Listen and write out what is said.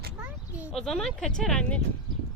O zaman kaçar anne.